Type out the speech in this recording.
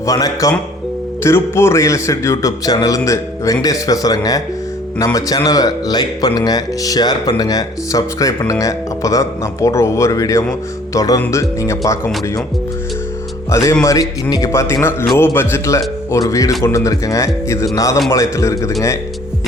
வணக்கம். Tiruppur real estate YouTube சேனல்லேருந்து Venkatesh பேசுகிறேங்க. நம்ம சேனலை லைக் பண்ணுங்கள், ஷேர் பண்ணுங்கள், சப்ஸ்கிரைப் பண்ணுங்கள். அப்போ தான் நான் போடுற ஒவ்வொரு வீடியோவும் தொடர்ந்து நீங்கள் பார்க்க முடியும். அதே மாதிரி இன்றைக்கி பார்த்தீங்கன்னா லோ பட்ஜெட்டில் ஒரு வீடு கொண்டு வந்திருக்குங்க. இது நாதம்பாளையத்தில் இருக்குதுங்க.